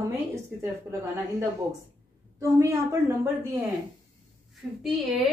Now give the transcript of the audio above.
हमें इसकी तरफ को लगाना in the box. तो हमें यहाँ पर नंबर दिए हैं 58।